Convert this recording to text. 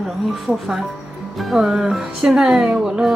容易复发。现在我乐。